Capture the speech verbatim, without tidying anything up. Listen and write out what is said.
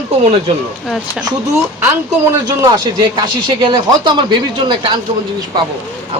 আনকমনের জন্য। আচ্ছা। শুধু আনকমনের জন্য আসে যে কাশিসে গেলে হয়তো আমার বেবির জন্য একটা আনকমন জিনিস পাবো।